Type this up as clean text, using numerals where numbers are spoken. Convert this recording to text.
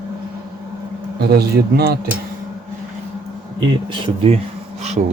Роз'єднати і сюди вшили.